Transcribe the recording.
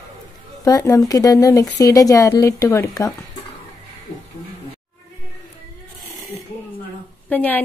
അപ്പോൾ നമുക്കിതൊന്ന് മിക്സിയുടെ ജാറിലിട്ട് കൊടുക്കാം. അപ്പോൾ ഞാൻ.